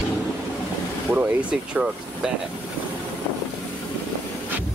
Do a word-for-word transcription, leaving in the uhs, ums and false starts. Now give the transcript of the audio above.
Puro A S I C trucks back.